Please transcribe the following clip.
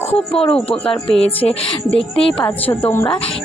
খুব বড় উপকার পেয়েছে, দেখতেই পাচ্ছ তোমরা।